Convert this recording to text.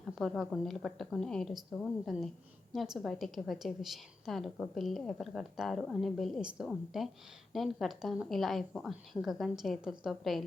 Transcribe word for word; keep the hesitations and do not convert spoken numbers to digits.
అపూర్వ గుండెలు పట్టుకుని ఏడుస్తూ ఉంటుంది. నర్సు బయటికి వచ్చి విషయం తాలూకు బిల్ ఎవరు కడతారు అని బిల్ ఇస్తూ ఉంటే, నేను కడతాను ఇలా ఇవ్వు అని గగన్ చేతులతో.